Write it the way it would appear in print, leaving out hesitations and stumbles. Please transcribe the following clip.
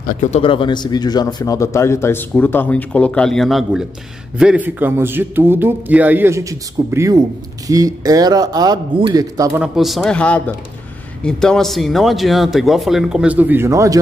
Aqui eu tô gravando esse vídeo já no final da tarde, tá escuro, tá ruim de colocar a linha na agulha. Verificamos de tudo e aí a gente descobriu que era a agulha que estava na posição errada. Então, assim, não adianta, igual eu falei no começo do vídeo, não adianta.